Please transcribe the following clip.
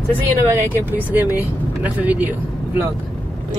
Sa se youn nan bagay ke m plis renmen nan fè videyo, vlog.